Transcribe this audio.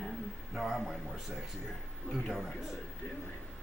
No, I'm way more sexier. Ooh, donuts.